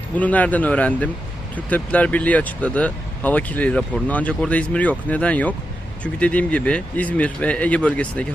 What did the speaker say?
Bunu nereden öğrendim? Türk Tabipler Birliği açıkladı hava kirliliği raporunu. Ancak orada İzmir yok. Neden yok? Çünkü dediğim gibi İzmir ve Ege bölgesindeki